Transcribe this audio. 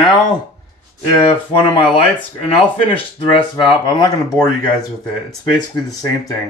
Now, if one of my lights, and I'll finish the rest of it out, but I'm not going to bore you guys with it. It's basically the same thing.